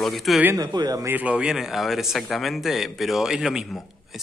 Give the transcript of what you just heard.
Lo que estuve viendo, después voy a medirlo bien a ver exactamente, pero es lo mismo.